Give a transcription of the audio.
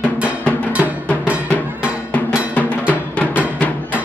(no speech)